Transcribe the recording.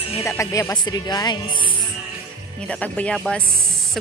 Ngita tag bayabas diri, guys. Ngita tag bayabas.